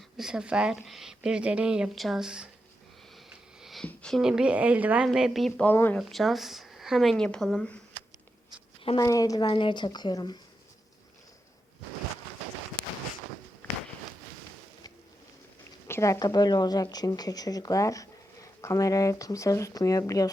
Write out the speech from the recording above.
Bu sefer bir deney yapacağız. Şimdi bir eldiven ve bir balon yapacağız. Hemen yapalım. Hemen eldivenleri takıyorum. 2 dakika böyle olacak çünkü çocuklar. Kameraya kimse tutmuyor biliyorsunuz.